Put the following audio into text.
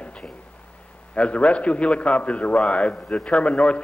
Team. As the rescue helicopters arrived, the determined North